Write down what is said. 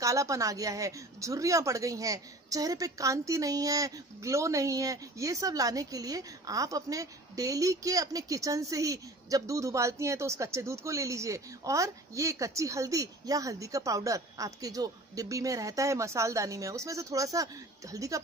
कालापन आ गया है, झुर्रियाँ पड़ गई हैं, चेहरे पे कांति नहीं है, ग्लो नहीं है, ये सब लाने के लिए आप अपने डेली के अपने किचन से ही जब दूध उबालती हैं तो उस कच्चे दूध को ले लीजिए और ये कच्ची हल्दी या हल्दी का पाउडर आपके जो डिब्बी में रहता है मसालदानी में, उसमें से थोड़ा सा हल्दी का।